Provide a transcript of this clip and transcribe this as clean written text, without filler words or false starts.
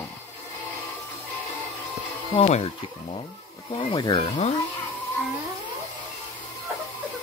What's wrong with her, Chico Mom? What's wrong with her, huh?